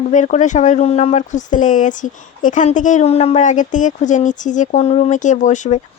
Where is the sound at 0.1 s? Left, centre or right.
Left.